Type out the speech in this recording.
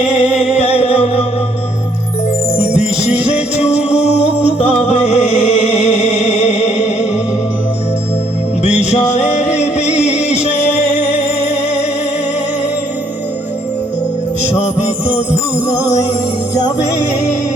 কেন দিশিরে চুমুক তবে বিষয়ের বিষে সবই তো ধুলোয় যাবে।